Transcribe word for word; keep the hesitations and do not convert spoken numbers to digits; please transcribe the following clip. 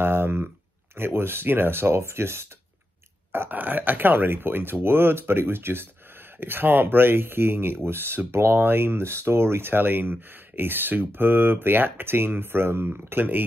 Um, it was, you know, sort of just, I, I can't really put into words, but it was just, it's heartbreaking. It was sublime. The storytelling is superb. The acting from Clint